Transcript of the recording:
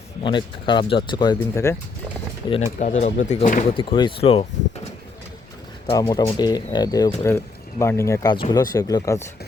অনেক খারাপ যাচ্ছে কয়েকদিন থেকে, এই জন্য কাজের অগ্রগতি খুবই স্লো। তা মোটামুটি যে উপরে বার্নিংয়ের কাজগুলো সেগুলো কাজ।